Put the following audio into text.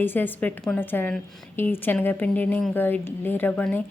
చేసి పెట్టుకున్న ఈ శనగపిండిని ఇంకా ఇడ్లీ రవ్వని.